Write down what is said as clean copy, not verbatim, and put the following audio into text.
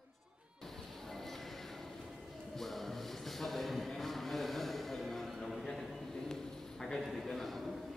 واستفدت يعني ماذا الناس؟ لو رجعت الحكم تاني هجدد الجامع كله.